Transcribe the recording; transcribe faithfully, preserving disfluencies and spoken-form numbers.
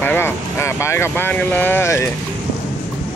ไปเปล่าอ่าไปกลับบ้านกันเลย